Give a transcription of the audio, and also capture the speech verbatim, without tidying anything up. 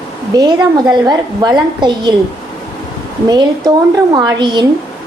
வேத முதல்வர் வலங்கையில் மேல்தோன்றும் ஆழியின்.